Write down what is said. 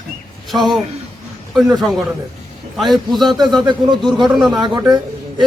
সহ অন্য সংগঠনের। তাই এই পূজাতে যাতে কোনো দুর্ঘটনা না ঘটে।